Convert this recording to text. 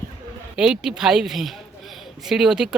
85 সিঁড়ি অতিক্রম।